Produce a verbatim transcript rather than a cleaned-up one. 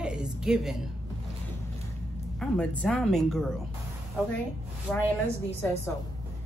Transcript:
That is given. I'm a diamond girl. Okay? Ryan Leslie says so.